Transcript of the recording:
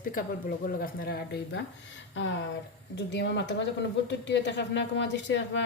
কাপল ব্লগর লগে আপনারা অ্যাড অইবা। আর যদি আমার মাতর মাঝে কোনো ভুল ত্রুটি অয় থাকে, আপনারা ক্ষমা দৃষ্টি রাখবা।